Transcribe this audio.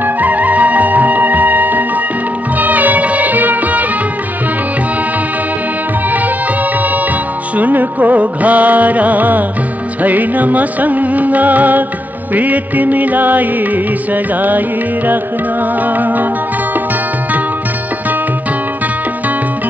सुनको घर छैन मसँग प्रिय तिमीलाई सजाई राख्न।